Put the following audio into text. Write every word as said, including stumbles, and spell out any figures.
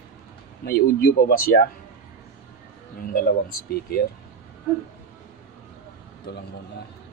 May audio pa ba siya? Yung dalawang speaker. Ito lang muna.